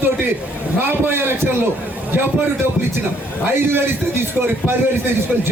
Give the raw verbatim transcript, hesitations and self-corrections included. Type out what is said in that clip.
తోటి రాబోయే ఎలక్షన్లో ఎవరు డబ్బులు ఇచ్చినా ఐదు వేలు ఇస్తే తీసుకోరు, పదివేలు ఇస్తే తీసుకొని.